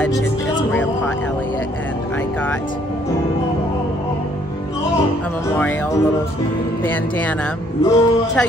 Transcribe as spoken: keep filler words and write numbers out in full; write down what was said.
Legend as Grandpa Elliott, and I got a memorial little bandana. Tell